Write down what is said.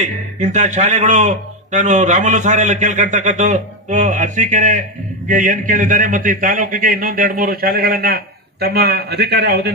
ಇಂತಹ ಶಾಲೆಗಳು ನಾನು ರಾಮುಲು ಸಾರಲ್ಲಿ ಕೇಳ್ಕೊಂತಕ್ಕದ್ದು ಅರಸೀಕೆರೆಗೆ ಏನ್ ಕೇಳಿದ್ದಾರೆ ಮತ್ತೆ ಈ ತಾಲೂಕಿಗೆ ಇನ್ನೊಂದ್ 2-3 ಶಾಲೆಗಳನ್ನ ತಮ್ಮ ಅಧಿಕಾರ ಅವಧಿ.